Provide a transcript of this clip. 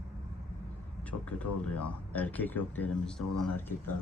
Çok kötü oldu ya. Erkek yok elimizde olan erkekler.